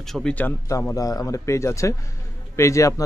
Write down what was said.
ছবি চান তা আমাদের পেজ আছে, পেজে আপনারা।